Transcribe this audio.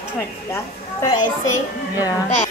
ठंडा, फिर ऐसे ही।